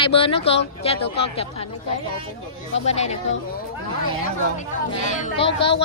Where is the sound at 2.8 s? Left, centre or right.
Centre.